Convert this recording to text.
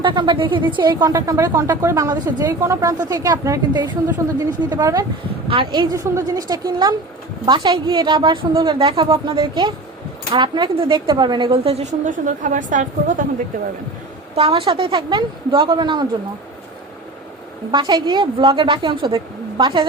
Contact number দেখিয়ে দিচ্ছি, এই কন্ট্যাক্ট নাম্বারে কন্ট্যাক্ট করে বাংলাদেশের যে কোনো প্রান্ত থেকে আপনারা কিন্তু এই সুন্দর সুন্দর জিনিস নিতে পারবেন। আর এই যে সুন্দর জিনিসটা কিনলাম, বাসায় গিয়ে এটা আবার সুন্দর করে দেখাবো আপনাদেরকে, আর আপনারা কিন্তু দেখতে পারবেন এগুলোতে যে সুন্দর সুন্দর খাবার সার্ভ করবো তখন দেখতে পারবেন। তো আমার সাথেই থাকবেন, দোয়া করবেন আমার জন্য। বাসায় গিয়ে ব্লগের বাকি অংশ বাসায়।